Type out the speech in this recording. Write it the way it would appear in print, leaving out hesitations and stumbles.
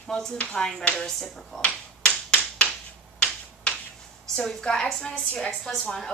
Multiplying by the reciprocal. So we've got x minus 2, x plus 1.